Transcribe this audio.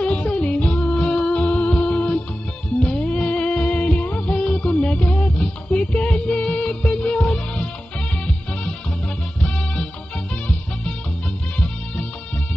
ሊሆን? ምን ያህል ቁም ነገር ይገኝብኝ ይሆን?